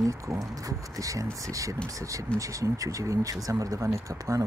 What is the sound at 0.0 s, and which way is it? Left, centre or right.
Speech, right.